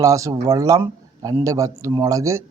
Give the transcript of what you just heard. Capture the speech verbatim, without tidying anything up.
Glass വെള്ളം, രണ്ട് പത്ത് മുളക്.